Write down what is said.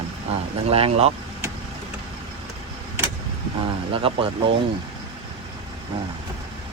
แรงๆล็อก แล้วก็เปิดลง